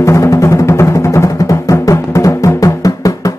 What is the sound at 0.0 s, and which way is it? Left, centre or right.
Music, left.